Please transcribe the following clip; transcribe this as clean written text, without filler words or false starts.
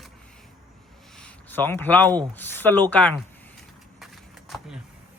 สองเพลาสโลกลาง